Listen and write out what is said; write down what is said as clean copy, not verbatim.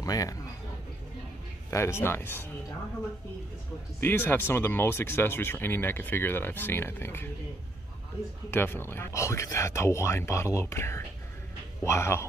Man, that is nice. These have some of the most accessories for any NECA figure that I've seen, I think. Definitely. Oh, look at that, the wine bottle opener. Wow.